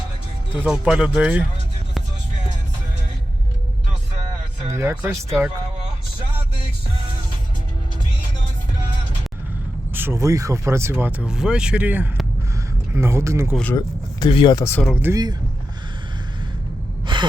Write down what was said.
Тут толпа людей. Якось так. Що, виїхав працювати ввечері. На годиннику вже 9:42.